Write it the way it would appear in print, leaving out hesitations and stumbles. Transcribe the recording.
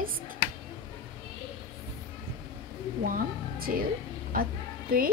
1, 2, 3.